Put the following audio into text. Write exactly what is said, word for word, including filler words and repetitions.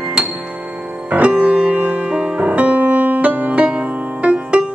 (no speech)